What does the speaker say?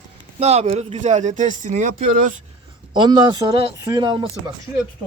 Ne yapıyoruz? Güzelce testini yapıyoruz. Ondan sonra suyun alması, bak şuraya tut.